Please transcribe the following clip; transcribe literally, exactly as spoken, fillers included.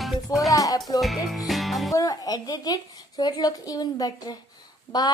Before I upload it, I'm gonna edit it so it looks even better. Bye.